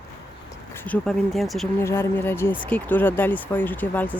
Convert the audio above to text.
Krzyż upamiętniający żołnierzy Armii Radzieckiej, którzy oddali swoje życie w walce.